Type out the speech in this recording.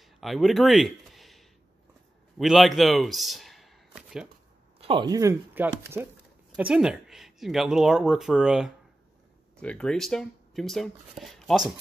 I would agree. We like those. Okay. Oh, you even got, is that, that's in there. You even got little artwork for the gravestone, tombstone. Awesome.